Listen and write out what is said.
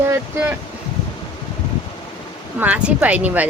হচ্ছে মাছই পাইনি বাজারে।